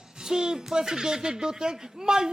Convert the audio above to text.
Si Presidente Duterte, may